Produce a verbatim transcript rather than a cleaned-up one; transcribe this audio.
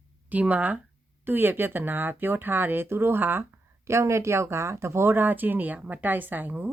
ဒီမှာသူ့ရဲ့ပြဿနာပြောထားတယ်သူတို့ဟာတယောက်နဲ့တယောက်ကသဘောထားချင်းတွေကမတိုက်ဆိုင်ဘူး။